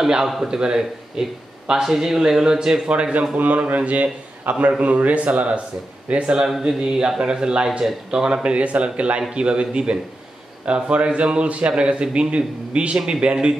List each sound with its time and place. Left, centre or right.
0.0 s a man's voice: centre
2.9 s a man's voice: right
3.3 s a man's voice: right
6.7 s a man's voice: centre